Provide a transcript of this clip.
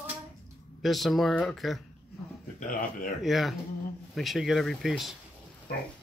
There's some more. Okay. Get that off of there. Yeah. Make sure you get every piece. Oh.